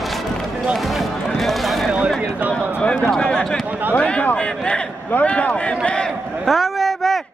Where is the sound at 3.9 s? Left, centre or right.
Centre.